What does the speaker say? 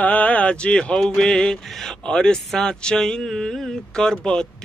जे हौवे अरे साचैन कर।